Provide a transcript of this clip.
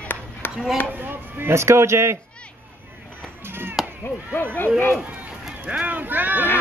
2-0. Let's go, Jay. Go, go, go, go. Down, down.